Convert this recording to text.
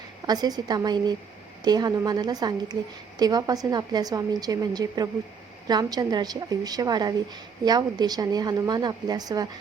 असे सीतामाईने ते हनुमानाला सांगितले. तेव्हापासून आपल्या स्वामींचे म्हणजे प्रभू रामचंद्राचे आयुष्य वाढावे या उद्देशाने हनुमान आपल्या.